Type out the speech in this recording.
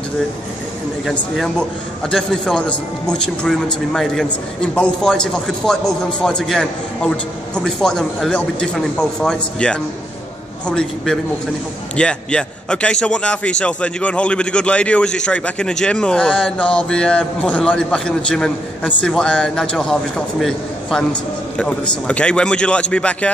Did it against Ian, but I definitely feel like there's much improvement to be made against in both fights. If I could fight both of them fights again, I would probably fight them a little bit different in both fights. And probably be a bit more clinical. Yeah. Okay, so what now for yourself then? Do you go on holiday with a good lady, or is it straight back in the gym? Or No, I'll be more than likely back in the gym and see what Nigel Harvey's got for me planned over the summer. Okay, when would you like to be back out?